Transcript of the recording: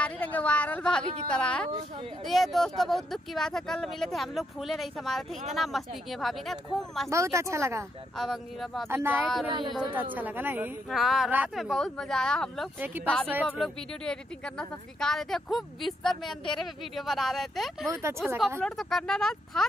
रंग वायरल भाभी की तरह है। तो ये दोस्तों बहुत दुख की बात है, कल मिले थे हम लोग, फूले नहीं समा रहे थे, इतना मस्ती किए भाभी ने, खूब मस्ती। बहुत अच्छा लगा। अब अंगीरा भाभी नाइट में भी बहुत अच्छा लगा। नहीं हाँ, रात में बहुत मजा आया। हम लोग एक ही पास भाभी को हम लोग वीडियो एडिटिंग करना सब सिखा रहे थे, खूब बिस्तर में अंधेरे में वीडियो बना रहे थे, बहुत अच्छा लगा। अपलोड तो करना ना था।